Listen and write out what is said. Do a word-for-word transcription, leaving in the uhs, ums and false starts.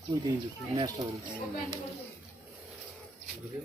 কই দিই ম্যাচটা।